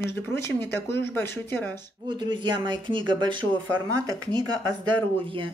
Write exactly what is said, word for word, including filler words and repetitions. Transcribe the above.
Между прочим, не такой уж большой тираж. Вот, друзья мои, книга большого формата, книга о здоровье.